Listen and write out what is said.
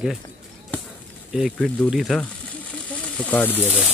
1 feet दूरी था तो काट दिया गया।